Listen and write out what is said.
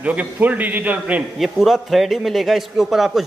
जो कि full digital print, ये पूरा थ्रेड ही मिलेगा। इसके ऊपर आपको।